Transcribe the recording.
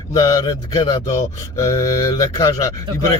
Na rentgena do lekarza i